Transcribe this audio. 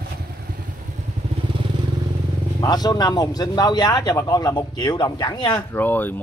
Mã số 5 Hùng xin báo giá cho bà con là 1 triệu đồng chẳng nha. Rồi.